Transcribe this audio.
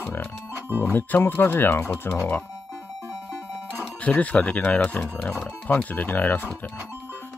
ね。うわ、めっちゃ難しいやん、こっちの方が。蹴りしかできないらしいんですよね、これ。パンチできないらしくて。